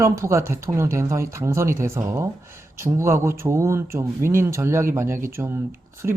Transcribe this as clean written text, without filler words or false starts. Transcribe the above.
트럼프가 대통령 당선이 돼서 중국하고 좋은 좀 윈윈 전략이 만약에 좀 수립이.